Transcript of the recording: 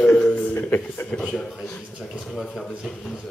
Et puis après, ils disent, tiens, qu'est-ce qu'on va faire des églises?